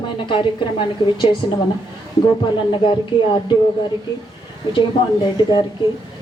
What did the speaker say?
కార్యక్రమానికి విచ్చేసిన మన గోపాలన్న గారికి, ఆర్డీఓ గారికి, విజయమోహన్ రెడ్డి గారికి,